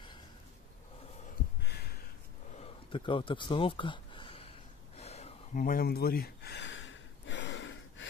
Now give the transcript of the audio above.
Така от обстановка в моєму дворі.